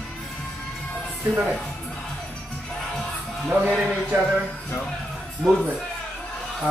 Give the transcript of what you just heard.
2 minutes. No hitting each other. No. Movement.